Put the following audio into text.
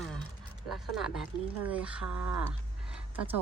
ลักษณะแบบนี้เลยค่ะ กระจก